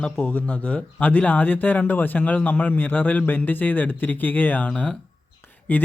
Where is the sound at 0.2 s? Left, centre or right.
Left.